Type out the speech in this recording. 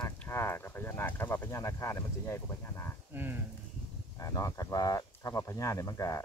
คากับพญานาคคำว่าพญานาคาเนี่ยมันสิใหญ่กว่าพญานาค เนาะคันว่าคำว่าพญาเนี่ยมันก็